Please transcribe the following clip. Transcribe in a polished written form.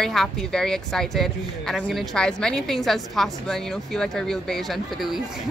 Very happy, very excited, and I'm going to try as many things as possible and, you know, feel like a real Bajan for the week.